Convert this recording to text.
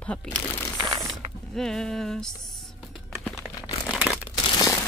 Puppies. This.